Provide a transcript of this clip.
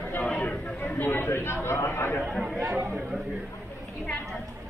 Here. You want to take it? I got it right here. You have them.